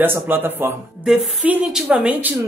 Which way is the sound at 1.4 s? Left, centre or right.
Centre.